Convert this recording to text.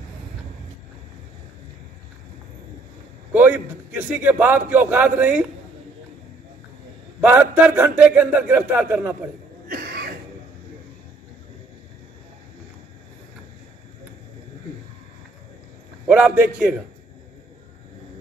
कोई किसी के बाप की औकात नहीं, 72 घंटे के अंदर गिरफ्तार करना पड़ेगा। और आप देखिएगा।